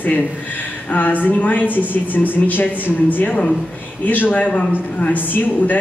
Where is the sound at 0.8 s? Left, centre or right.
Left.